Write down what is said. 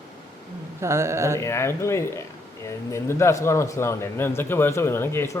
എന്തിന്റെ അസുഖമാണ് മനസ്സിലാവുന്നത്. എന്നെ എന്തൊക്കെ വേഴ്സ് വേണം കേസ്.